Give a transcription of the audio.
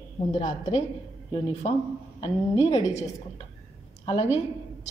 ముందు రాత్రే యూనిఫామ్ అన్నీ రెడీ చేసుకుంటాం. అలాగే.